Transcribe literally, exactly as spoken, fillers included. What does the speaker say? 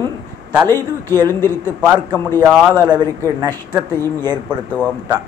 தலை தூக்கி எழுந்திரித்து பார்க்க முடியாத அளவிற்கு நஷ்டத்தையும் ஏற்படுத்துவோம்ட்டான்.